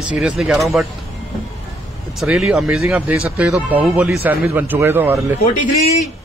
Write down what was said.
Seriously कह रहा हूँ, but it's really amazing. आप देख सकते हो ये तो बाहुबली सैंडविच बन चुका है तो हमारे लिए। 43।